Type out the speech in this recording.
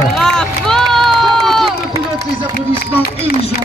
Bravo! Pilote, les applaudissements et ils ont.